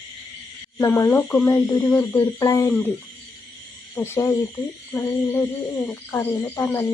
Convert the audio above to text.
നമ്മൾ നോക്കുമ്പോൾ ഇതൊരു വെറുതെ ഒരു പ്ലാന്റ്, പക്ഷേ ഇത് നല്ലൊരു കറിയിലിട്ടാൽ നല്ല.